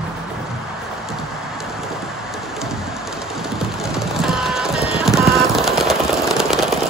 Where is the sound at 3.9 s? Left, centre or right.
Centre.